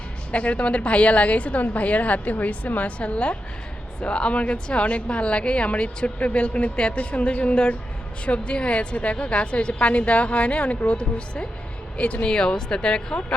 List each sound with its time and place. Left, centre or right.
0.3 s a woman's voice: left
12.3 s speech: centre